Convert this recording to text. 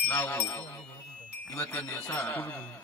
ನಾವು ಇವತ್ತಿನ ದಿವಸ.